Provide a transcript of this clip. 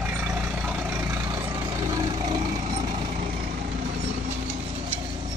(no speech)